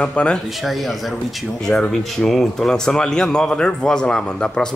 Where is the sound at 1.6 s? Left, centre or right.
Centre.